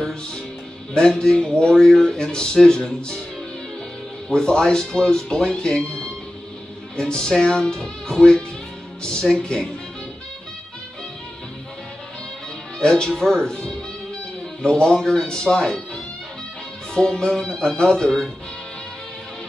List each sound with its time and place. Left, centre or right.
0.9 s speech: centre
4.3 s speech: centre
12.7 s speech: centre